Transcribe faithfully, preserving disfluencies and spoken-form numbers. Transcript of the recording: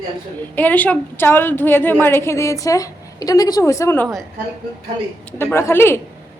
এখানে সব চাউল ধুয়ে ধুয়ে মা রেখে দিয়েছে। এটা কিছু হয়েছে মনে হয়। খালি। এটা পুরো খালি।